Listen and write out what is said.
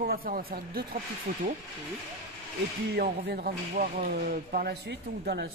On va faire deux, trois petites photos. Et puis on reviendra vous voir par la suite ou dans la